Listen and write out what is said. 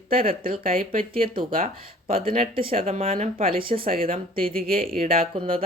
ഇത്തരത്തിൽ കൈപ്പറ്റിയ തുക 18% പലിശ സഹിതം തിരികെ ഈടാക്കുന്നതാണ്.